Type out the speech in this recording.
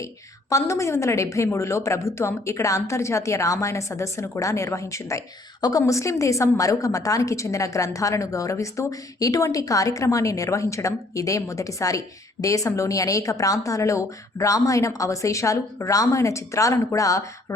1973లో ప్రభుత్వం ఇక్కడ అంతర్జాతీయ రామాయణ సదస్సును కూడా నిర్వహించింది. ఒక ముస్లిం దేశం మరొక మతానికి చెందిన గ్రంథాలను గౌరవిస్తూ ఇటువంటి కార్యక్రమాన్ని నిర్వహించడం ఇదే మొదటిసారి. దేశంలోని అనేక ప్రాంతాలలో రామాయణం అవశేషాలు, రామాయణ చిత్రాలను కూడా.